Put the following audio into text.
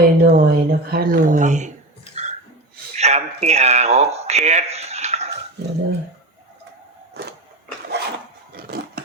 หน่วยนะคะ หน่วย 3 4 5 6 7 เดี๋ยวเด้อ